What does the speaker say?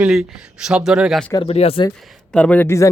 সব ধরনের ঘাস কার্পেটই আছে। তারপরে ডিজাইন।